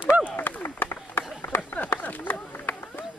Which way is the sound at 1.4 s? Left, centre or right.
Left.